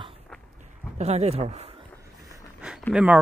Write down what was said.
再看这头，没猫。